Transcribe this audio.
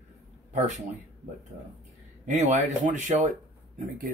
personally. But anyway, I just wanted to show it. Let me get